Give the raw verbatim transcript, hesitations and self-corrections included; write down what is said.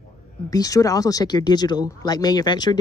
Be sure to also check your digital, like manufacturer.